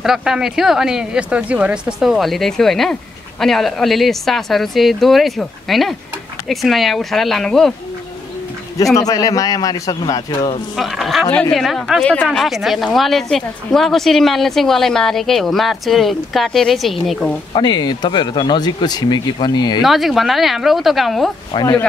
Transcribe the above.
रक्तामै थियो अनि यस्तो जिउहरू यस्तो यस्तो हल्लिँदै थियो होइन। अनि अलिअलि सासहरू चाहिँ दोहोरै थियो होइन। एकछिनमा यहाँ उठाएर लानुभयो। जस तपाईँले माया मारिसक्नु भएको थियो? थिएन, आश थिएन। उहाँले चाहिँ उहाँको श्रीमानले चाहिँ उहाँलाई मारेकै हो, मार्छु काटेरै चाहिँ हिँडेको हो। अनि तपाईँहरू त नजिकको छिमेकी पनि है? नजिक भन्नाले हाम्रो उतो गाउँ हो। होइन।